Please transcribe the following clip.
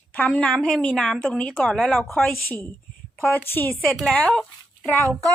ปั๊มน้ำให้มีน้ำตรงนี้ก่อนแล้วเราค่อยฉี่ พอฉี่เสร็จแล้วเราก็